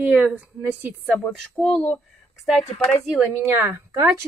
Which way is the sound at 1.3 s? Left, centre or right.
Centre.